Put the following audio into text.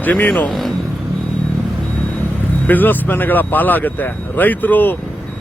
ಜಮೀನು ಬಿಸ್ನೆಸ್ ಮ್ಯಾನ್ಗಳ ಪಾಲಾಗುತ್ತೆ. ರೈತರು.